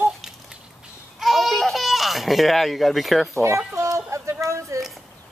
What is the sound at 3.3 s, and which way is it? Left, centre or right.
Speech, right.